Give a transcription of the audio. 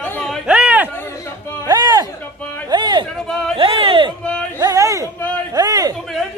ఏయ్! ఏయ్! ఏయ్! ఏయ్! ఏయ్! ఏయ్!